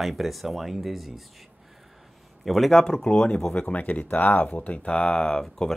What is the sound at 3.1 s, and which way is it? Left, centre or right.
Speech, left.